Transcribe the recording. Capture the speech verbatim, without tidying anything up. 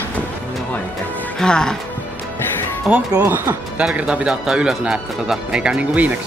On liian vaikea. Häh? Ok. Tällä kertaa pitää ottaa ylös nää, että tota, ei käy niinku viimeksi.